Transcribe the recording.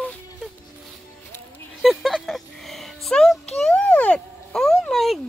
So cute! Oh my